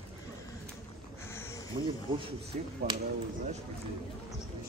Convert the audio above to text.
Мне больше всех понравилось, знаешь, где?